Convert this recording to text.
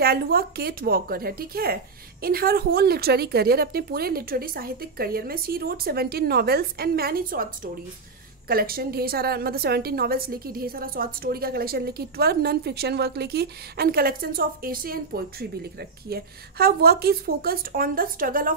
टैलुआ cat walker है, ठीक है। In her whole literary career, अपने पूरे लिटरेरी साहित्यिक करियर में she wrote 17 novels and many short stories collection, ढेर सारा मतलब 17 नॉवेल्स लिखी, ढेर सारा शॉर्ट स्टोरी का कलेक्शन लिखी, 12 non fiction work लिखी and collections of essay and poetry भी लिख रखी है। Her work is focused on the struggle of